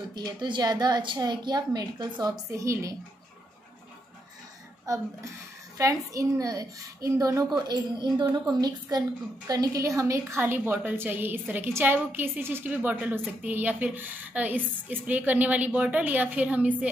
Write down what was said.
होती है, तो ज़्यादा अच्छा है कि आप मेडिकल शॉप से ही लें। अब फ्रेंड्स, इन दोनों को मिक्स करने के लिए हमें एक खाली बॉटल चाहिए इस तरह की, चाहे वो किसी चीज़ की भी बॉटल हो सकती है, या फिर इस स्प्रे करने वाली बॉटल, या फिर हम इसे।